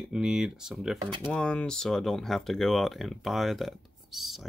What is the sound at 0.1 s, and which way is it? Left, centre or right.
Speech, centre.